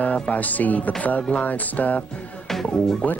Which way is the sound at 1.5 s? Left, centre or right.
Left.